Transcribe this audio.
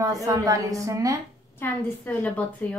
Sandalyesini. Kendisi öyle batıyor.